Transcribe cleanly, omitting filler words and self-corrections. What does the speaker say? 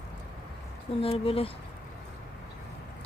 Bunları böyle.